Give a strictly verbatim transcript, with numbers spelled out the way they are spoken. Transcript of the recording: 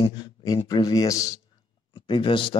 In previous previous.